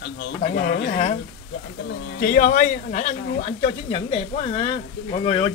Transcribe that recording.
Tận hưởng hả? Chị ơi, nãy anh cho chiếc nhẫn đẹp quá hả? Mọi người ơi.